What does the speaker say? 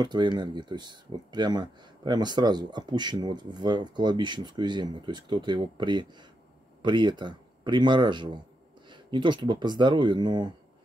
Мертвая энергия, то есть вот прямо сразу опущен вот в кладбищенскую землю. То есть кто-то его примораживал. Не то чтобы по здоровью, но.